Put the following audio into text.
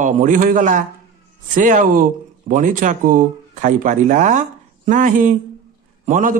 ମୋଡ଼ି ହୋଇଗଲା। ସେ ଆଉ ବଣି ଛୁଆକୁ ଖାଇପାରିଲା ନାହିଁ। ମନ।